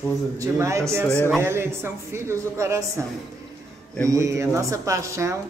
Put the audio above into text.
Esposa dele, Mike e a Suelen são filhos do coração. É muito bom. A nossa paixão.